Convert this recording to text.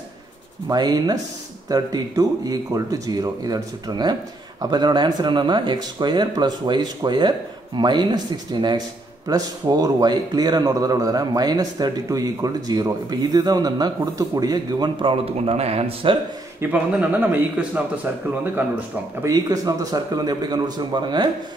Minus 32 equal to 0. இதை அடிச்சுட்ருங்க. அப்போ இதனோட ஆன்சர் என்னன்னா, x square plus y square minus 16x plus 4y, கிளியராக ஒரு தடவை எழுதுறேன், minus 32 equal to 0. இப்போ இதுதான் வந்து என்ன கொடுக்கக்கூடிய கிவன் ப்ராப்ளத்துக்கு உண்டான ஆன்சர். இப்போ வந்து என்னன்னா நம்ம equation of the circle வந்து கண்டுபிடிச்சிட்டோம். அப்போ equation of the circle வந்து எப்படி கண்டுபிடிச்சிருக்கோம் பாருங்க.